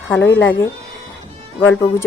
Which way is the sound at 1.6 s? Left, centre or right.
Centre.